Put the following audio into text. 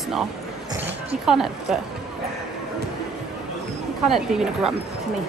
Not. He can't help but. He can't help being a grump, can he?